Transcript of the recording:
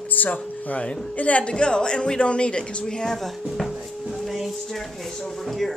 So it had to go, and we don't need it because we have a main staircase over here.